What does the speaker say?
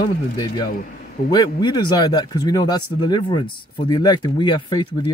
In the day of Yahweh. But we desire that because we know that's the deliverance for the elect, and we have faith with the